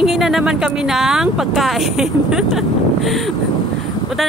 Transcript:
Hingi na naman kami ng pagkain. Punta.